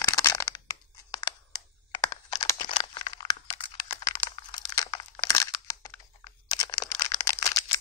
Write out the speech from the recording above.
(no speech)